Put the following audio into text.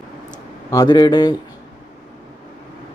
ആതിരയുടെ.